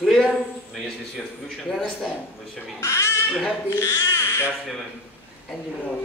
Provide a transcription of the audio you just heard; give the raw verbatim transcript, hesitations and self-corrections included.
Clear? Но если свет включен, You understand? Вы все видите. You're happy Вы счастливы. And you know.